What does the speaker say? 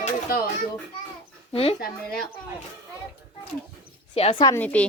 ຕໍ່ຢູ່. ຫື? ซ้ำนี่แล้ว สิเอาซ้ำนี่ติ